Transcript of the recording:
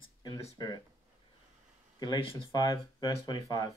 In the Spirit. Galatians 5, verse 25.